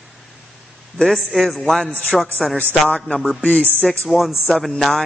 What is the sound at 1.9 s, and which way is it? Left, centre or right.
Speech, left.